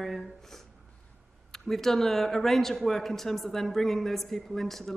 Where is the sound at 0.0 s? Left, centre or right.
Centre.